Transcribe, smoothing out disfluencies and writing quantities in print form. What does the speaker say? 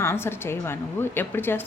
Answer చేయవా నువ్వు? ఎప్పుడు చేస్తావు?